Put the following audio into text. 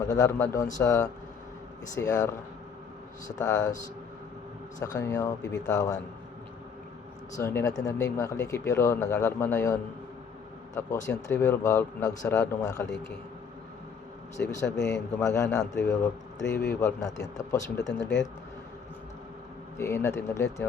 Mag-alarma doon sa ECR sa taas, sa kanyo bibitawan. So hindi natin narinig mga kaliki, pero nag-alarma na yon. Tapos yung three-way valve nagsarado mga kaliki. So ibig sabihin gumagana ang three-way valve natin. Tapos pindutin ulit, diin natin ulit yung